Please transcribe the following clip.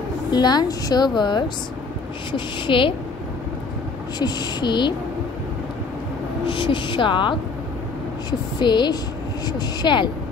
Learn sh words: sh shape, sh sheep, sh shark, sh fish, sh shell.